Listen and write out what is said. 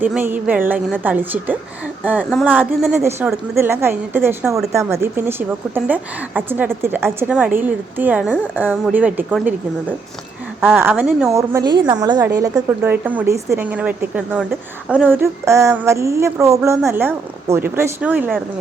ആദ്യമേ ഈ വെള്ളം ഇങ്ങനെ തളിച്ചിട്ട് നമ്മൾ ആദ്യം തന്നെ ദക്ഷിണ കൊടുക്കുന്നത്, ഇതെല്ലാം കഴിഞ്ഞിട്ട് ദക്ഷിണ കൊടുത്താൽ മതി. പിന്നെ ശിവക്കുട്ടന്റെ അച്ഛന്റെ മടിയിലിരുത്തിയാണ് മുടി വെട്ടിക്കൊണ്ടിരിക്കുന്നത്. അവന് നോർമലി നമ്മൾ കടയിലൊക്കെ കൊണ്ടുപോയിട്ട് മുടി സ്ഥിരം ഇങ്ങനെ വെട്ടിക്കുന്നതുകൊണ്ട് അവനൊരു വലിയ പ്രോബ്ലം ഒന്നുമല്ല, ഒരു പ്രശ്നവും ഇല്ലായിരുന്നു.